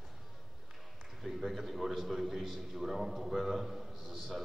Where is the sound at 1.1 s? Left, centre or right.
Centre.